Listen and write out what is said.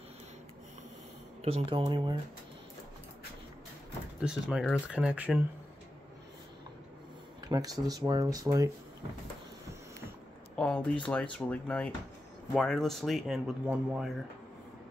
Doesn't go anywhere. This is my earth connection. Connects to this wireless light. All these lights will ignite wirelessly and with one wire.